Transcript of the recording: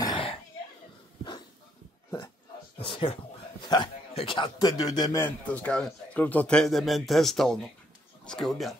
Jag ser katten, du är dement. Och ska du ta dementtesta honom? Skuggan.